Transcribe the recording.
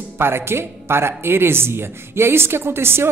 Para quê? Para heresia. E é isso que aconteceu.